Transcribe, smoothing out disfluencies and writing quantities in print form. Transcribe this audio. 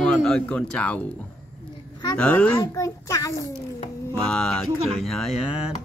មាត់ឲ្យកូនចៅទៅ កូនចៅ បាទឃើញហើយហ៎។